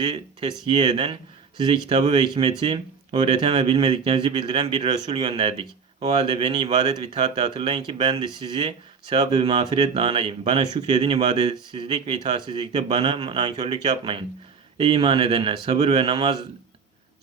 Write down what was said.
Tezkiye eden, size kitabı ve hikmeti öğreten ve bilmediklerinizi bildiren bir Resul gönderdik. O halde beni ibadet ve itaatle hatırlayın ki ben de sizi sevap ve mağfiretle anayım. Bana şükredin, ibadetsizlik ve itaatsizlikte bana nankörlük yapmayın. Ey iman edenler! Sabır ve namaz.